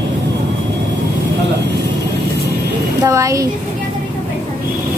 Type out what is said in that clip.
दवाई।